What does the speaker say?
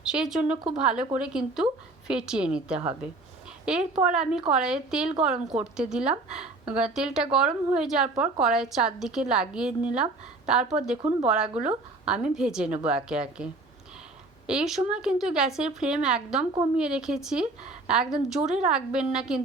সেই জন্য খুব ভালো করে কিন্তু ফেটিয়ে নিতে হবে। এরপর আমি কড়াইয়ে তেল গরম করতে দিলাম। তেলটা গরম হয়ে যাওয়ার পর কড়াইয়ের চারদিকে লাগিয়ে নিলাম। তারপর দেখুন বড়াগুলো আমি ভেজে নেবো একে একে। এই সময় কিন্তু গ্যাসের ফ্লেম একদম কমিয়ে রেখেছি, একদম জোরে রাখবেন না কিন্তু।